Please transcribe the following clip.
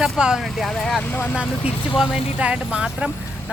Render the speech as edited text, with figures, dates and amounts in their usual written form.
ആവാൻ വേണ്ടി, അതായത് അന്ന് വന്ന് അന്ന് തിരിച്ചു പോകാൻ വേണ്ടിയിട്ടായിട്ട് മാത്രം.